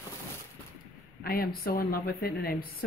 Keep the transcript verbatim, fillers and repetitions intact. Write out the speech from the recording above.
I am so in love with it, and I'm so